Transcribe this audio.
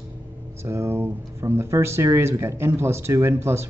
So from the first series, we got n plus 2, n plus